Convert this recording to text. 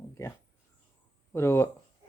Okay, ஒரு.